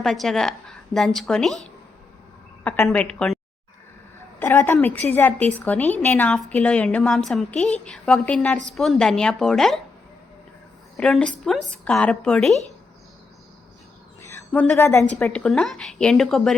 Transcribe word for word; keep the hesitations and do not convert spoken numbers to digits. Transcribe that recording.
పచ్చగా దంచుకొని పక్కన పెట్టుకోండి. తర్వాత మిక్సీ జార్ తీసుకొని నేను హాఫ్ కిలో ఎండు మాంసంకి ఒకటిన్నర స్పూన్ ధనియా పౌడర్, రెండు స్పూన్స్ కారపొడి, ముందుగా దంచి పెట్టుకున్న ఎండు కొబ్బరి.